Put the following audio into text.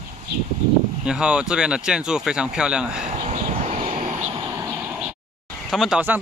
然后这边的建筑非常漂亮啊。他们岛上。